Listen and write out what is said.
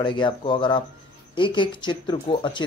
पड़ेगी आपको अगर आप एक एक चित्र को अच्छी।